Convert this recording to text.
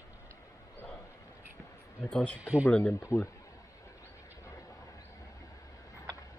Ja, ganz schön Trubel in dem Pool.